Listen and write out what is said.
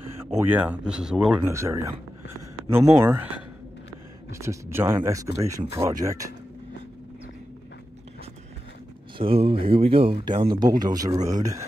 Oh yeah, this is a wilderness area. No more. It's just a giant excavation project. So here we go, down the bulldozer road.